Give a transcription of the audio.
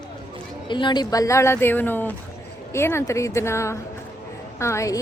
ಇಲ್ಲಿ ನೋಡಿ ಬಲ್ಲಾಳ ದೇವನು, ಏನಂತಾರೆ ಇದನ್ನ?